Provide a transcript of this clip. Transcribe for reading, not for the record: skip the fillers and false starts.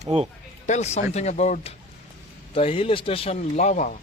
Oh, tell something about the hill station Lava.